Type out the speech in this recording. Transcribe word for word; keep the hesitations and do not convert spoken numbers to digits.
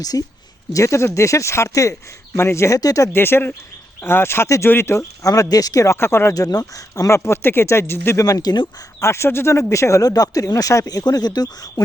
যেহেতু এটা দেশের স্বার্থে, মানে যেহেতু এটা দেশের সাথে জড়িত, আমরা দেশকে রক্ষা করার জন্য আমরা প্রত্যেকে চাই যুদ্ধ বিমান কিনুক। আশ্চর্যজনক বিষয় হলো, ডক্টর ইউনূস সাহেব এখনও কিন্তু।